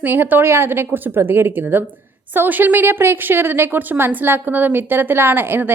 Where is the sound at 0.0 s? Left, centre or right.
Right.